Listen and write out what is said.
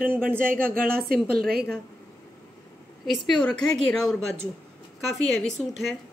बन जाएगा, गला सिंपल रहेगा। इस पे हो रखा है घेरा और बाजू, काफ़ी हैवी सूट है।